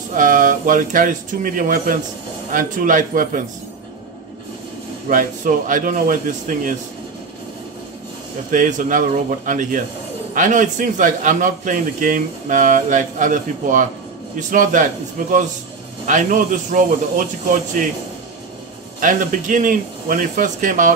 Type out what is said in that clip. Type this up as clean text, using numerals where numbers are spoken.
Well, it carries 2 medium weapons and 2 light weapons. Right, so I don't know where this thing is. If there is another robot under here. I know it seems like I'm not playing the game like other people are. It's not that. It's because I know this robot, the Ochokochi, in the beginning, when it first came out,